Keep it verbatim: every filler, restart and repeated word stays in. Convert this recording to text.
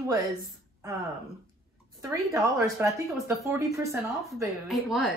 Was um, three dollars, but I think it was the forty percent off booth. It was.